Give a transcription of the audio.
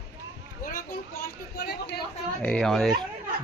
এই আমাদের।